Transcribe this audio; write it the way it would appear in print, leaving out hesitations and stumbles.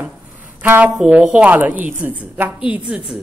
它活化了抑制子，让抑制子。